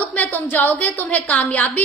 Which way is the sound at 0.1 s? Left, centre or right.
Left.